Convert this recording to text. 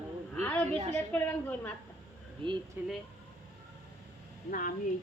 আরো বেশি লেট করলে আমি গোল মারতাম। ভিড় ঠেলে না আমি এই।